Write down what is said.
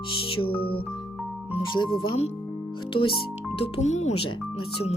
Що, можливо, вам хтось допоможе на цьому.